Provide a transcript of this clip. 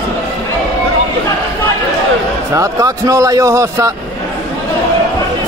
Sä oot 2-0 johossa.